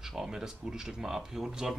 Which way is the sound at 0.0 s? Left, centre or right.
Centre.